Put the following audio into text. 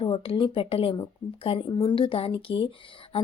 హోటల్ని పెట్టలేము. కానీ ముందు దానికి.